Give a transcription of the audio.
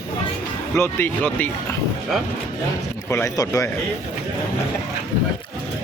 โรติโรติ คนไลฟ์สดด้วย